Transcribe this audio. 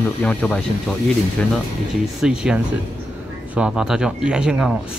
拥有900线91领权的，以及417安四，苏阿发特就依然线港。